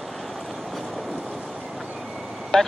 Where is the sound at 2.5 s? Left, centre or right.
Centre.